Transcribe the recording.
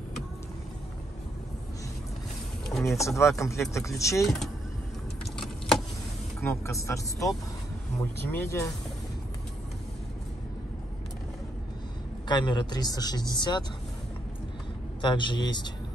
Имеется два комплекта ключей, кнопка старт-стоп, мультимедиа, камера 360, также есть.